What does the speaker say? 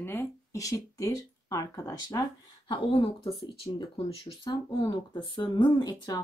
Eşittir arkadaşlar. O noktası içinde konuşursam O noktasının etrafı.